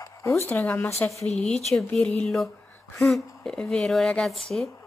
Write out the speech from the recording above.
Ustrega, ma sei felice, Birillo. È vero, ragazzi?